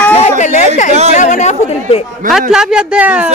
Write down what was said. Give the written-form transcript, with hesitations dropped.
ثلاثة اديها وأنا هاخد الباقي. هات الأبيض ده.